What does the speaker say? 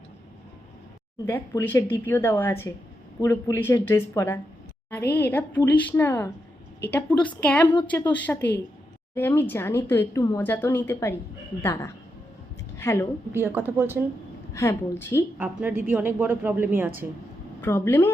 দেখ, পুলিশের ডিপিও দেওয়া আছে, পুরো পুলিশের ড্রেস পরা। আরে এরা পুলিশ না, এটা পুরো স্ক্যাম হচ্ছে তোর সাথে। আরে আমি জানি তো, একটু মজা তো নিতে পারি। দাঁড়া। হ্যালো, প্রিয়া কথা বলছেন? হ্যাঁ বলছি। আপনার দিদি অনেক বড় প্রবলেমে আছে। প্রবলেমে?